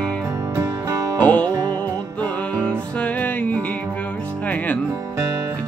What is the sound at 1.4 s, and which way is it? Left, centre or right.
Music, right.